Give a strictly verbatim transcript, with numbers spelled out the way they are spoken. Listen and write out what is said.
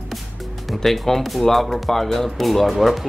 Não tem como pular a propaganda, pulou. Agora pulou.